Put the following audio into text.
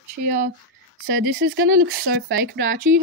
Chia. So this is gonna look so fake, but I actually